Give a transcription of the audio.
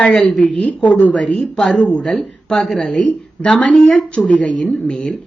தழல்விழி கொடுவரி பருவுடல் பகரலை தமனியச் சுடிகையின் மேல்.